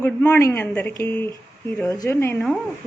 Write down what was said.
Good morning అందరికీ. ఈరోజు నేను